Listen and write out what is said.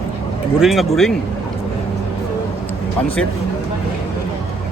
Guring na guring. Pansit.